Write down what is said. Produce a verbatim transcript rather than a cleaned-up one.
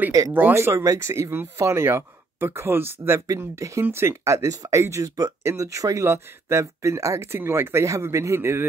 It Right? also makes it even funnier because they've been hinting at this for ages, but in the trailer they've been acting like they haven't been hinted at.